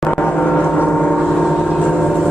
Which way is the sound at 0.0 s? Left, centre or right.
Left.